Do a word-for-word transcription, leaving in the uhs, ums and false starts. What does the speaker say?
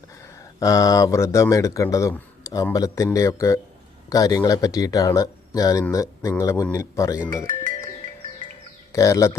വ്രതമെടുക്കേണ്ടതും അമ്പലത്തിന്റെയൊക്കെ കാര്യങ്ങളെ പറ്റിയിട്ടാണ് ഞാനിന്ന് നിങ്ങളെ മുന്നിൽ പറയുന്നത്. കേരളത്തിൽ.